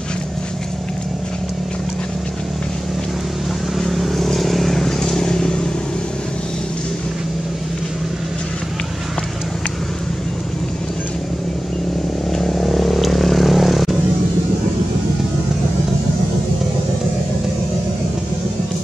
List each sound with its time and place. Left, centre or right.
3.7 s vehicle: centre; by 5.7 s left
12.3 s vehicle: centre